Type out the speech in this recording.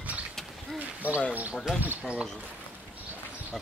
Давай я его в багажник положу.